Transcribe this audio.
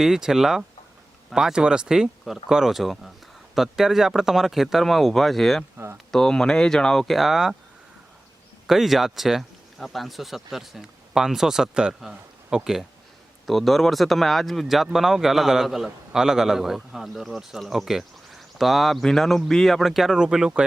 છેલ્લા 5 વર્ષથી કરો છો. તો અત્યારે જે આપણે તમારા ખેતરમાં ઊભા છીએ, તો મને એ જણાવો કે આ કઈ જાત છે? આ 517 છે. 517? હા. ઓકે, તો દર વર્ષે તમે આ જ જાત બનાવો કે અલગ અલગ? અલગ અલગ. અલગ અલગ હોય? હા, દર વર્ષે અલગ. ઓકે, તો આ ભીંડાનું બી આપણે ક્યારે રોપેલું? કયા?